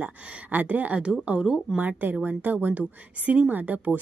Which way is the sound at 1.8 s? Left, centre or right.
Right.